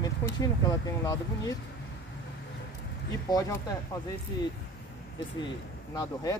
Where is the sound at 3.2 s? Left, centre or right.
Centre.